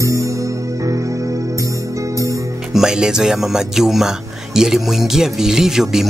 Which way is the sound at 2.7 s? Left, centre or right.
Centre.